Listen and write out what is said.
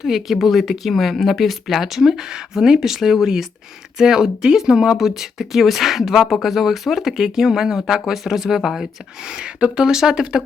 Які були такими напівсплячими, вони пішли у ріст. Це от дійсно, мабуть, такі ось два показових сортики, які у мене отак ось розвиваються. Тобто лишати в такому